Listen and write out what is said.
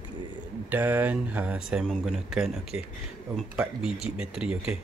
Dan saya menggunakan, okey, 4 biji bateri, okey.